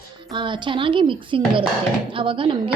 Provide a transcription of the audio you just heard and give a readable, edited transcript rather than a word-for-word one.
ಚೆನ್ನಾಗಿ ಮಿಕ್ಸಿಂಗ್ ಬರುತ್ತೆ. ಆವಾಗ ನಮಗೆ.